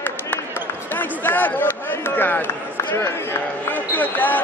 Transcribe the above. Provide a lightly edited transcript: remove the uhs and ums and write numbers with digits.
Thanks, Dad. These guys is a trip, yeah. You look good, Dad.